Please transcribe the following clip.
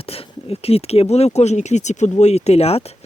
Клітки були, в кожній клітці по двоє телят.